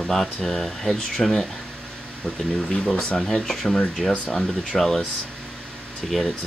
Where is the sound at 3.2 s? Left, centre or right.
Centre.